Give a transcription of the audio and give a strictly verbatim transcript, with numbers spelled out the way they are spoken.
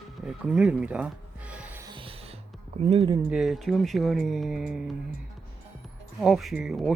예, 금요일입니다. 금요일인데 지금 시간이 아홉 시.